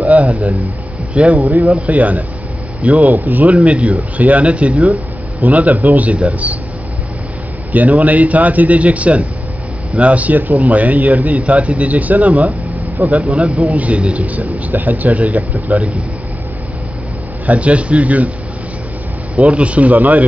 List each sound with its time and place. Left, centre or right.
0.0 s a man's voice: right
3.6 s speech: right
7.7 s speech: right
13.3 s speech: centre
13.7 s speech: right
17.5 s speech: right
19.3 s speech: right